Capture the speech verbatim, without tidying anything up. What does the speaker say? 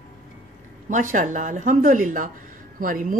माशाअल्लाह, अल्हम्दुलिल्लाह, हमारी।